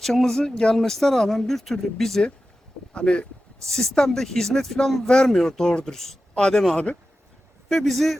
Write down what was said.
Akçamızın gelmesine rağmen bir türlü bizi hani sistemde hizmet falan vermiyor doğru dürüst Adem abi. Ve bizi